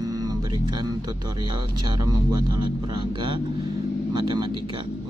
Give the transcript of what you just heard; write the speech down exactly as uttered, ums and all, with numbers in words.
Memberikan tutorial cara membuat alat peraga matematika.